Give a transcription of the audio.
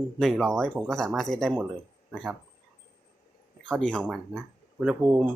100 ผมก็สามารถเซตได้หมดเลยนะครับ ข้อดีของมันนะ อุณหภูมิ